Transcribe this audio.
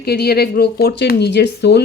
কেরিয়ারে গ্রো করছেন, নিজের সোল।